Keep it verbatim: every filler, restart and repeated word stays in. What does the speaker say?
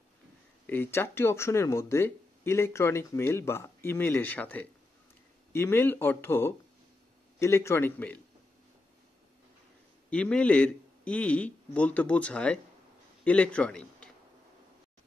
এই চারটি অপশনের মধ্যে ইলেকট্রনিক মেল বা ইমেলের সাথে। ইমেল অর্থ ইলেকট্রনিক মেল। ইমেলের ই বলতে বোঝায় ইলেকট্রনিক।